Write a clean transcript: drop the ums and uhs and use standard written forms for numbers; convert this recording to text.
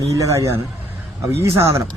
പണിയില്ല കാര്യമാണ്. അപ്പോൾ ഈ സാധനം.